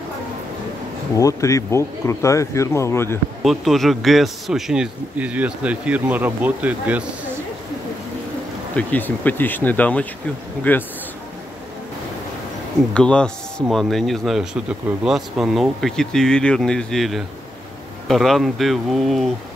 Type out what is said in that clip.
Вот Reebok, крутая фирма вроде. Вот тоже Guess, очень известная фирма, работает Guess. Такие симпатичные дамочки. Guess. Глассман, я не знаю, что такое Глассман, но какие-то ювелирные изделия. Рандеву.